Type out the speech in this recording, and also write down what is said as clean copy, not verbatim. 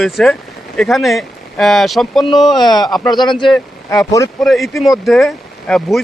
হয়েছে। এখানে সম্পূর্ণ আপনারা জানেন যে ফরিদপুরে ইতিমধ্যে।